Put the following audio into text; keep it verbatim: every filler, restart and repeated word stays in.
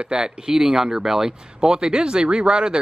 With that heating underbelly. But what they did is they rerouted their